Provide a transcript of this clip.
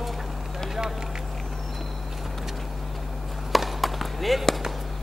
Left.